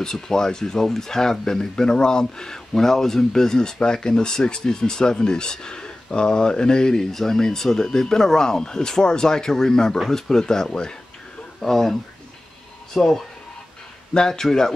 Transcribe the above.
Supplies. These always have been. They've been around when I was in business back in the 60s and 70s and 80s. I mean, so they've been around as far as I can remember. Let's put it that way. So naturally that